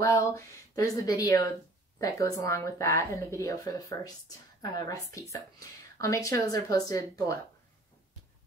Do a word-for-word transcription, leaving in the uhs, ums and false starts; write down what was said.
Well. There's a video that goes along with that and a video for the first uh, recipe. So I'll make sure those are posted below.